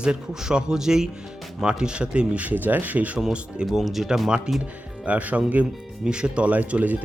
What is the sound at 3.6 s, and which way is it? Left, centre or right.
Speech, centre.